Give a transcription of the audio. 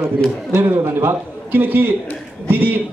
धेरै धेरै धन्यवाद। किनकि दिदी।